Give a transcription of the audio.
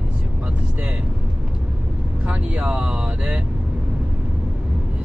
出発して、刈谷で。